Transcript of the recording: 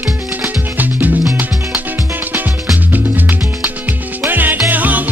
When I dey hungry.